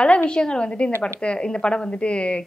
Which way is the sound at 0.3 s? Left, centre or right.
Left.